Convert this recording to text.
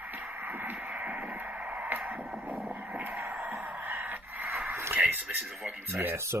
Okay, so this is a volume test. Yeah, so